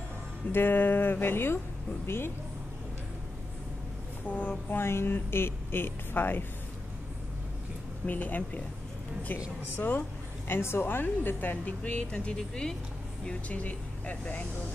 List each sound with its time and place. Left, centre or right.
0.5 s speech: left
4.3 s speech: left
8.1 s speech: left
9.8 s speech: left
10.5 s speech: left
12.1 s speech: centre